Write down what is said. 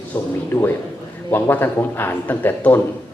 ทรงมีด้วย หวังว่าท่านคงอ่านตั้งแต่ต้น